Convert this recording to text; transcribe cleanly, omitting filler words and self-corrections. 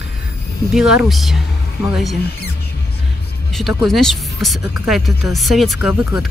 Беларусь магазин. Еще такой, знаешь, какая-то советская выкладка.